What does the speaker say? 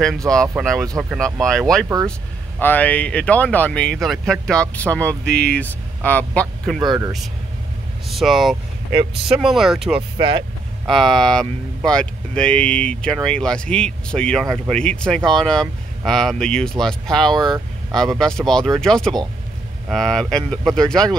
Pins off when I was hooking up my wipers, it dawned on me that I picked up some of these buck converters. So it's similar to a FET, but they generate less heat, so you don't have to put a heat sink on them. They use less power, but best of all, they're adjustable. But they're exactly